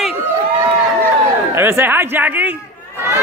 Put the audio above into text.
Everybody say hi, Jackie.